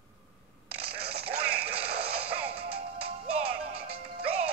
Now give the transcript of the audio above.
3, 2, 1, go!